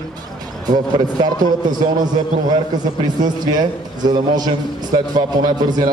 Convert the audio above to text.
В предстартовата зона за проверка за присъствие, за да можем след това по най-бързия